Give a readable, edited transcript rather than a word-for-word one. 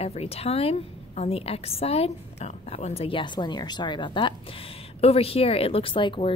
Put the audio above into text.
Every time on the x side. Oh, that one's a yes linear, sorry about that. Over here, it looks like we're